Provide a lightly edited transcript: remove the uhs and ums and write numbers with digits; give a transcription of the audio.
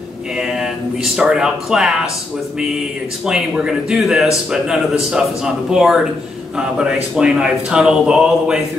And we start out class with me explaining we're going to do this, but none of this stuff is on the board. But I explain I've tunneled all the way through.